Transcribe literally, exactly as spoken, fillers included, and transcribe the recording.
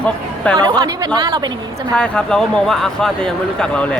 เพราะแต่เราก็ ด้วยความที่เป็นหน้าเราเป็นอย่างนี้ใช่ไหม ใช่ครับ เราก็มองว่าอ่ะเขาอาจจะยังไม่รู้จักเราแหละ